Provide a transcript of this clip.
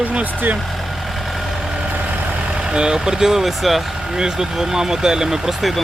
Потужності. Оприділилися між двома моделями: простий.